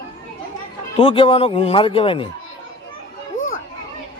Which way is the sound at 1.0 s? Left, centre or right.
Centre.